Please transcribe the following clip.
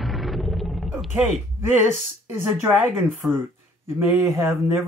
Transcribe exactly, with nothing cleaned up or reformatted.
Okay, this is a dragon fruit. You may have never